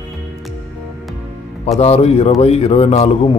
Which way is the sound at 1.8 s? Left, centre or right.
Left.